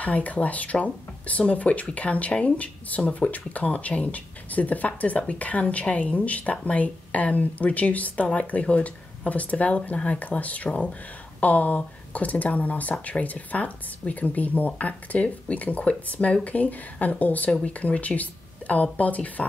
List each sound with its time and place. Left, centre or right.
0.0 s speech: left
17.5 s speech: left